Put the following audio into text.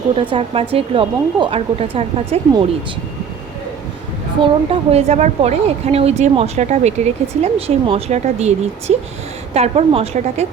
গোটা 4-5 লবঙ্গ আর গোটা 4-5 মরিচ। ফোড়নটা হয়ে যাবার পরে এখানে ওই যে মশলাটা বেটে রেখেছিলাম সেই মশলাটা দিয়ে দিচ্ছি। তারপর মশলাটাকে